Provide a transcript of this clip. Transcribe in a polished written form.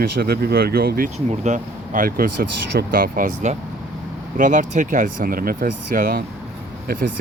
Yaşadığı bir bölge olduğu için burada alkol satışı çok daha fazla. Buralar tekel sanırım. Efes.